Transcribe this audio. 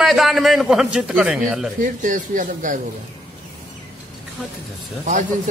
मैदान में इनको हम चित्त करेंगे। फिर तेजस्वी यादव गायब हो गए, 5 दिन से।